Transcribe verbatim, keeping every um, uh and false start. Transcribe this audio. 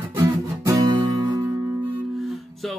So.